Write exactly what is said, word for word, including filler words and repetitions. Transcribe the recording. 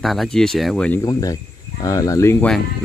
Ta đã chia sẻ về những cái vấn đề à, là liên quan.